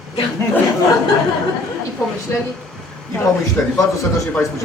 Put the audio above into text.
I pomyśleli. I pomyśleli. Bardzo serdecznie Państwu dziękuję.